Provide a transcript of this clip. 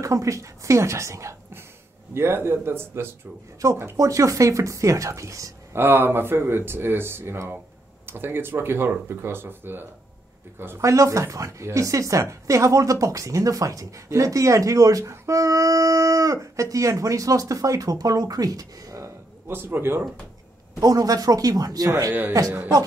Accomplished theatre singer. Yeah, that's true. So, what's your favourite theatre piece? My favorite is, I think it's Rocky Horror because of I love that one. Yeah. He sits there. They have all the boxing and the fighting. And at the end he goes, "Ah," at the end when he's lost the fight to Apollo Creed. Was it Rocky Horror? Oh no, that's Rocky 1. Sorry. Yes, Rocky.